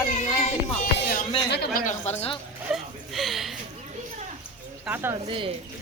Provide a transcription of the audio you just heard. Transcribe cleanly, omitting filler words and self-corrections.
தெரியுமா? மேக்கப் பண்றாங்க பாருங்க. தாத்தா வந்து.